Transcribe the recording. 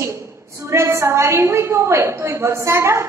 સૂરજ સવારે ઉગ્યો હોય તોય વરસાદ આવતો.